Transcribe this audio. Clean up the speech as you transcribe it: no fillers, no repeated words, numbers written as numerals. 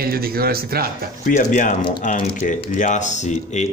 Meglio di che cosa si tratta. Qui abbiamo anche gli assi e